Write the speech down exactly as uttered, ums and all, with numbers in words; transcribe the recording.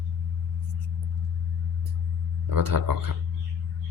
แล้วก็ถอดออกครับ